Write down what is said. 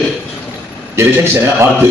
Gelecek sene artık.